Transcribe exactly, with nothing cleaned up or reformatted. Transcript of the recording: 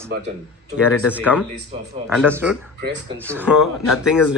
Button. Here it has come. Understood? So nothing is.